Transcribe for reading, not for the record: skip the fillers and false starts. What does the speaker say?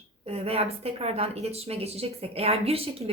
Veya biz tekrardan iletişime geçeceksek, eğer bir şekilde